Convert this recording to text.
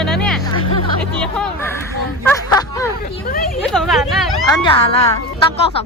นะเนี่ยไอจีห้อง ไม่สงสารหน้า อันอย่าล่ะตั้งกล้องสาม